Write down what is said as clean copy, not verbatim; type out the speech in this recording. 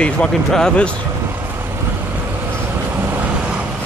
These wagon drivers.